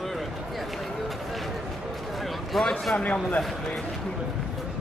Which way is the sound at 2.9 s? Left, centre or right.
Left.